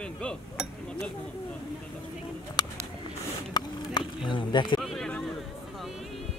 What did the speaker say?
Back.